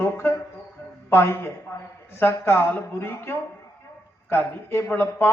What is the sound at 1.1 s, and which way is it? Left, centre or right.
A man's voice, left.